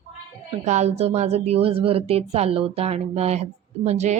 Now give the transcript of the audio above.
कालचं माझं दिवसभर तेच चाललं होतं आणि म्हणजे.